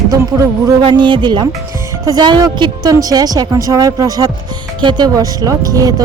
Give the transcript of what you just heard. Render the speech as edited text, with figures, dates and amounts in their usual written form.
একদম পুরো বুড়ো বানিয়ে দিলাম। তো যাই হোক, কীর্তন শেষ, এখন সবাই প্রসাদ খেতে বসলো। খেয়ে তো।